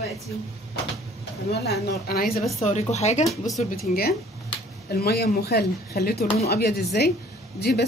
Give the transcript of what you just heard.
دلوقتي هنولع النار. أنا عايزه بس اوريكم حاجة. بصوا البتنجان، المية ام خل خليته لونه أبيض إزاي. دي بس.